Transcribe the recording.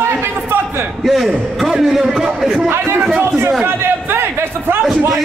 Me the fuck then. Yeah, call me another call. Hey, come on, I never called you a goddamn thing. That's the problem. Why